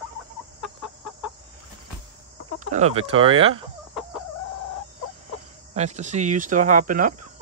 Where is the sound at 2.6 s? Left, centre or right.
Right.